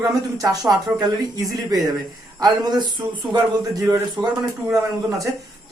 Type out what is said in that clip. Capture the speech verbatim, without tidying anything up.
গ্রামে তুমি চারশো আঠারো ক্যালোরি ইজিলি পেয়ে যাবে। আর এর মধ্যে সুগার বলতে জিরো, এটা সুগার মানে টু গ্রামের মতন আছে।